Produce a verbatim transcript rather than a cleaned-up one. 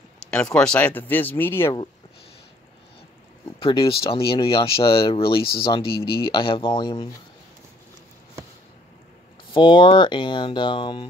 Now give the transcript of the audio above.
And of course, I have the Viz Media produced on the Inuyasha releases on D V D. I have volume four and, um,